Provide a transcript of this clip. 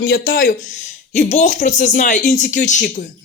Пам'ятаю, і Бог про це знає, і він тільки очікує.